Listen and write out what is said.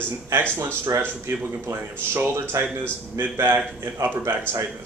It's an excellent stretch for people complaining of shoulder tightness, mid-back, and upper back tightness.